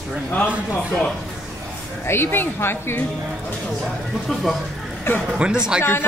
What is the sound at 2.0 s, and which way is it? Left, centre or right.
Speech, left.